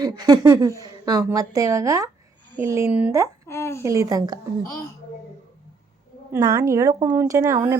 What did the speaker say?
ಹಾಂ, ಮತ್ತೆ ಇವಾಗ ಇಲ್ಲಿಂದ ಇಲ್ಲಿ ತನಕ. ನಾನು ಹೇಳೋಕ್ಕೂ ಮುಂಚೆನೇ ಅವನೇ.